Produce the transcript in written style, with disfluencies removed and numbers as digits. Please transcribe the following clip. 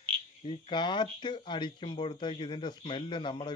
ഈ കാറ്റ് അടിക്കുമ്പോഴത്തേക്ക് ഇതിന്റെ സ്മെല്ല് നമ്മുടെ